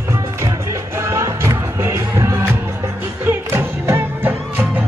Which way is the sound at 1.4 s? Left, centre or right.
Right.